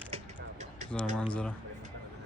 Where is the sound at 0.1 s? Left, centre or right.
Right.